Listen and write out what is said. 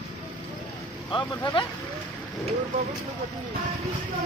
मोनफैबाय।